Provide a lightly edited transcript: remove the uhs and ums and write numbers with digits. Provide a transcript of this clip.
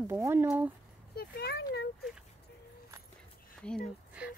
Buono. Ayan o.